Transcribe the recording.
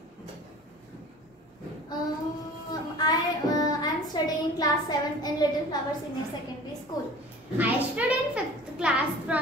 I am studying in class 7 in Little Flower Senior Secondary School. I study in 5th class from